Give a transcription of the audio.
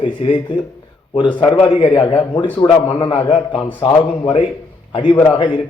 சிதைத்து ஒரு சர்வாதிகாரியாக, முடிசூடா மன்னனாக தான் சாகும் வரை அதிபராக இருக்க.